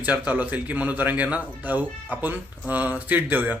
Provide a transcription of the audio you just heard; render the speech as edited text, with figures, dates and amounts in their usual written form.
विचार चालू असेल की मनोज जरांगे यांना आपण सीट देऊया.